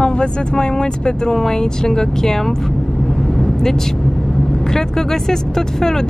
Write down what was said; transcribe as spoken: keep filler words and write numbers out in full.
Am văzut mai mulți pe drum aici lângă camp. Deci, cred că găsesc tot felul.